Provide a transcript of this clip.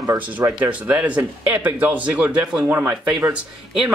Versus right there. So that is an epic Dolph Ziggler, definitely one of my favorites in